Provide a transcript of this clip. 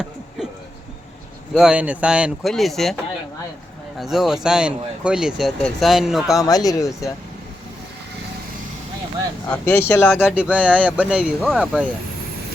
જો એને સાયન ખોલી છે. આ જો સાયન ખોલી છે, અત્યારે સાયન નું કામ હાલી રહ્યું છે. આ સ્પેશિયલ આ ગાડી ભાઈ આયા બનાવી હો આ ભાઈ.